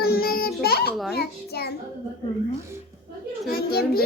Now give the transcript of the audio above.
Çok kolay. Yapacağım. Çocukların.